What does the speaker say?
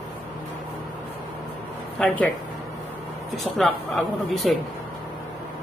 Time check. 6 o'clock. Ako nagising.